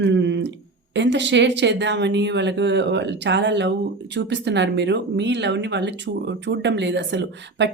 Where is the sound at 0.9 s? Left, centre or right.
Right.